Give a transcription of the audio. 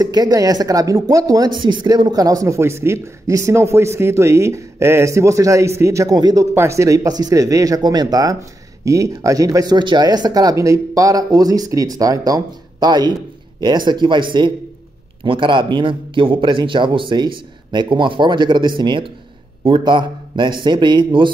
Quer ganhar essa carabina o quanto antes, se inscreva no canal se não for inscrito. E se não for inscrito aí, se você já é inscrito, já convida outro parceiro aí para se inscrever, já comentar. E a gente vai sortear essa carabina aí para os inscritos, tá? Então, tá aí. Essa aqui vai ser uma carabina que eu vou presentear vocês, né, como uma forma de agradecimento por estar, né, sempre aí nos